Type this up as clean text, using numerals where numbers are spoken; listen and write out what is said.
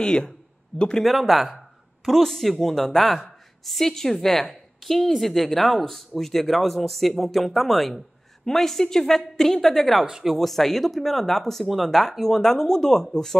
Do primeiro andar para o segundo andar, se tiver 15 degraus, os degraus vão ter um tamanho. Mas se tiver 30 degraus, eu vou sair do primeiro andar para o segundo andar e o andar não mudou. Eu só